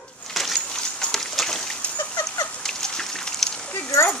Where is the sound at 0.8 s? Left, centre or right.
Centre.